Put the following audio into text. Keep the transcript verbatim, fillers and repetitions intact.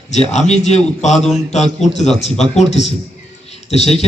যে আমি যে উৎপাদনটা করতে যাচ্ছি বা করতেছি, তো সেই।